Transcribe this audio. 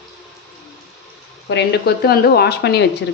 ஒரு 2 கொத்து வந்து வாஷ் பண்ணி வச்சுருக்கேன்.